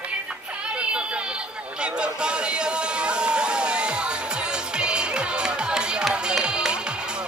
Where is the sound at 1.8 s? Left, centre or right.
Centre.